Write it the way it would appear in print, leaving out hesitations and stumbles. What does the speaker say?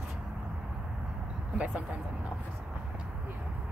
And by sometimes I mean always. Yeah.